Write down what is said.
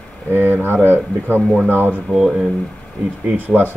and how to become more knowledgeable in each lesson.